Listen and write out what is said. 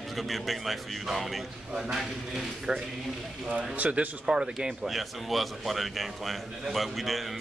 It's going to be a big night for you, Dominique. Great. So this was part of the game plan? Yes, it was a part of the game plan, but we didn't.